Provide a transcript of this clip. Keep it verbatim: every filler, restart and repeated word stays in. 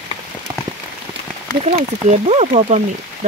เดี๋ยวกำลังจะเกิดบ่พอปะมิ